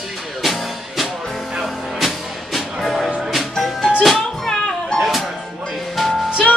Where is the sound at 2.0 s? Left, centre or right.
Centre.